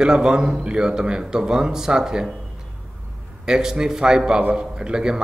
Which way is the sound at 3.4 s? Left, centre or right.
Centre.